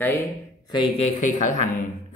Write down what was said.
Cái khi khởi hành.